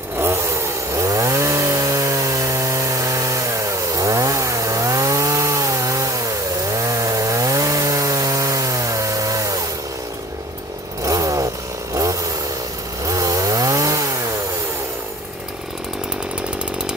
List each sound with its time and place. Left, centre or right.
0.2 s chainsaw: right
11.1 s chainsaw: right